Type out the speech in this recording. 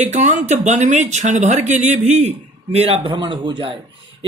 एकांत वन में क्षण भर के लिए भी मेरा भ्रमण हो जाए।